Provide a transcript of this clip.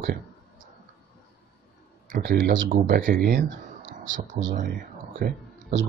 Okay, let's go back again. Suppose I, okay, let's go.